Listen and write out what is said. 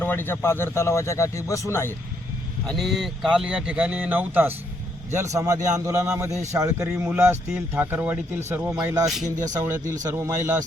ठाकरवाडीच्या पाझर तलावाच्या काठी बसून आहेत आणि काल या ठिकाणी 9 तास जलसमाधी आंदोलनामध्ये शाळकरी मुलं असतील, ठाकरवाडीतील सर्व महिला असतील, देसावळ्यातील सर्व महिला.